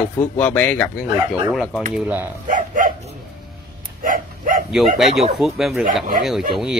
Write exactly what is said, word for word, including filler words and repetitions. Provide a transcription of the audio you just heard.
Phước quá, bé gặp cái người chủ là coi như là vô bé vô phước bé được gặp những cái người chủ như.